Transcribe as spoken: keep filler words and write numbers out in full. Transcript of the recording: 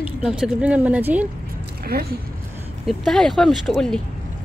لو تجيب لنا المناديل. جبتها يا أخويا مش تقول لي.